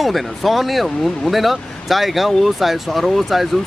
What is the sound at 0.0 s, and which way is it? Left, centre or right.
Speech, centre.